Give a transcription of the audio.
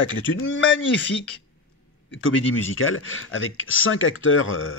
Est une magnifique comédie musicale avec 5 acteurs.